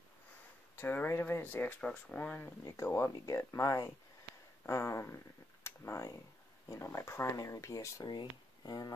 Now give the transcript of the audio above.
To the right of it is the Xbox One, and you go up, you get my primary PS3 and my